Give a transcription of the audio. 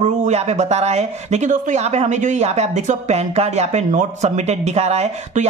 यहाँ पे बता रहा है। लेकिन दोस्तों यहाँ पे हमें जो यहाँ पे आप देख सकते हो पैन कार्ड यहाँ पे not submitted दिखा रहा है। तो।